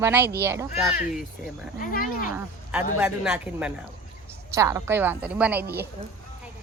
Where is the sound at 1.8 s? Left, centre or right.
Left.